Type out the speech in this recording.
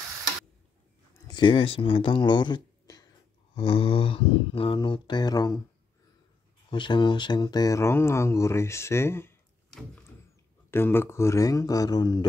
Iki wis mateng, lur. Nganu terong. Oseng-oseng terong nganggo rese, tempe goreng karo.